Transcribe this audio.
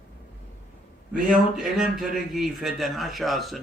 Veyahut Elem Tere Keyfe'den aşağısını.